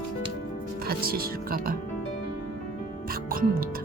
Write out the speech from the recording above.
다치실까봐 바꿔 못하고.